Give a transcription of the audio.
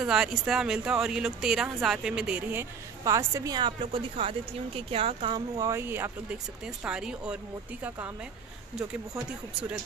हज़ार इस तरह मिलता है और ये लोग 13,000 रुपये में दे रहे हैं। पास से भी मैं आप लोग को दिखा देती हूँ कि क्या काम हुआ है। ये आप लोग देख सकते हैं, सितारी और मोती का काम है जो कि बहुत ही खूबसूरत।